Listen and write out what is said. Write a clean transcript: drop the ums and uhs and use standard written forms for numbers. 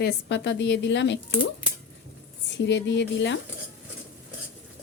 তেজপাতা দিয়ে দিলাম, একটু ছিঁড়ে দিয়ে দিলাম।